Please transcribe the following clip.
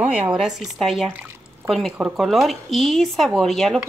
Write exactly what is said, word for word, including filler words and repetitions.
Y ahora sí está ya con mejor color y sabor. Ya lo